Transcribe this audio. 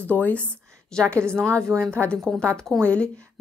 Dois, já que eles não haviam entrado em contato com ele.